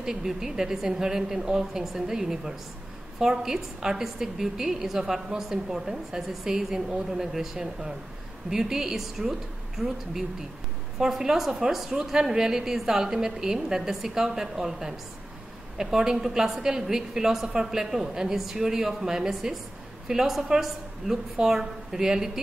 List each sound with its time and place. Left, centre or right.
0.0 s a woman's voice: centre